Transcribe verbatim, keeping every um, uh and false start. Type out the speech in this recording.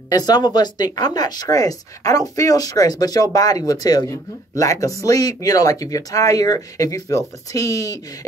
And some of us think, I'm not stressed. I don't feel stressed, but your body will tell you. Mm-hmm. Lack of sleep, you know, like if you're tired, if you feel fatigued, Mm-hmm.